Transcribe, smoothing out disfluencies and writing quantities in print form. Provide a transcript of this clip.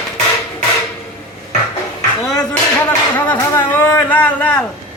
ওই সাদা সাদা সাদা, ওই লাল লাল।